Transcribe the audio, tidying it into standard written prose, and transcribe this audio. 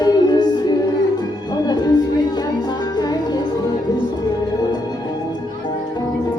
Üzgün, o da üzgün, yapma, herkes de üzgün.